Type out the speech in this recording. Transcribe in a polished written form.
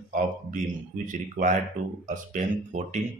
Of beam which required to span 14।